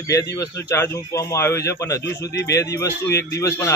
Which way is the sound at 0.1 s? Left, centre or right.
Left.